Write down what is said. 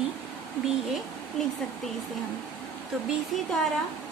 BA लिख सकते हैं इसे हम। तो BC द्वारा।